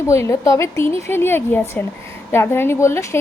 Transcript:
বলিল, তবে তিনি ফেলিয়া গিয়াছেন। রাধারানী বলল, সেই।